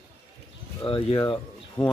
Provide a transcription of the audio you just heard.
یہِ فون۔